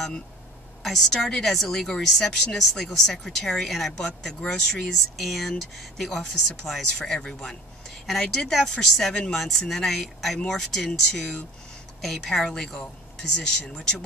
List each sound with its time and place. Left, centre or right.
0.8 s a woman's voice: centre